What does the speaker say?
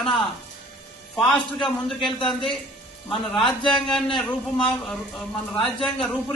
చాలా ఫాస్ట్ గా ముందుకెళ్తుంది. మన రాజ్యాంగాన్ని మన రాజ్యాంగ రూపు.